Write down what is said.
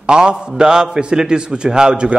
Of the facilities which you have.